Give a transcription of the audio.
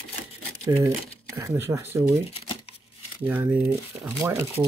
فاحنا شو راح نسوي؟ يعني هواي اكو.